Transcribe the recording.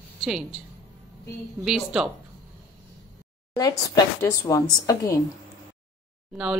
Change. B stop. Let's practice once again. Now.